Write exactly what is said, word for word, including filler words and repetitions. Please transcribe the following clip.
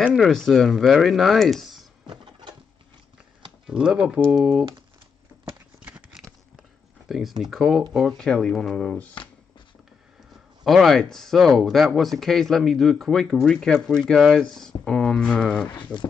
Henderson, very nice. Liverpool. I think it's Nicole or Kelly, one of those. All right, so that was the case. Let me do a quick recap for you guys on uh, the